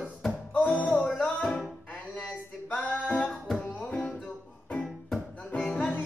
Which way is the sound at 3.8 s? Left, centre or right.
Centre.